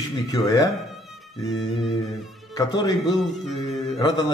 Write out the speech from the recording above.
Çeşmeköya, который был.